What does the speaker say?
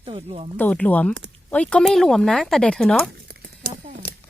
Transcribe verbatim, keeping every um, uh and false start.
ตูดหลวม ตูดหลวมเอ้ยก็ไม่หลวมนะ แต่เด็ดเถอะเนาะ แล้วแต่